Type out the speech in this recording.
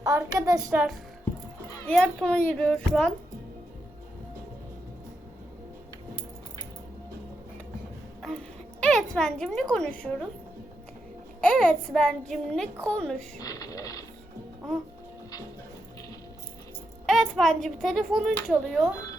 Arkadaşlar, diğer tona giriyor şu an. Evet bencim, ne konuşuyoruz? Evet bencim, ne konuşuyoruz? Aha. Evet bencim, telefonun çalıyor.